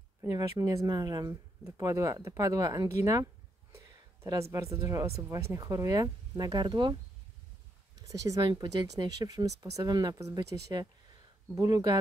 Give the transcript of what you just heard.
Ponieważ mnie z mężem dopadła angina. Teraz bardzo dużo osób właśnie choruje na gardło. Chcę się z Wami podzielić najszybszym sposobem na pozbycie się bólu gardła.